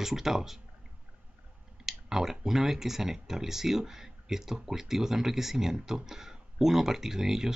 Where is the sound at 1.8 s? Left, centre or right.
Centre.